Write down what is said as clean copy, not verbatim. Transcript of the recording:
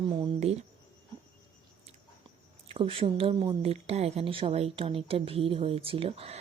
মন্দির, খুব সুন্দর মন্দিরটা। এখানে সবাই একটু অনেকটা ভিড় হয়েছিল।